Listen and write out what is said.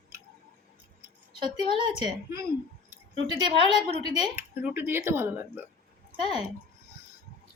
সত্যি ভালো আছে? হুম। রুটি দিয়ে ভালো লাগবে? রুটি দিয়ে? রুটি দিয়ে তো ভালো লাগবে। তাই?